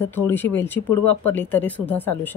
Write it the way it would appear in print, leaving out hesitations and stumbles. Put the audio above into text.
थोडीशी वेलची पूड वापरली तरीसुद्धा चालू शकते.